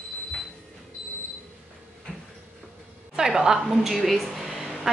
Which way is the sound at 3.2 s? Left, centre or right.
Centre.